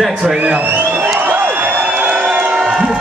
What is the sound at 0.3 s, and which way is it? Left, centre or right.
Speech, right.